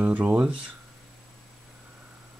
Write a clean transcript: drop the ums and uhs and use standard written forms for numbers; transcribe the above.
Roz.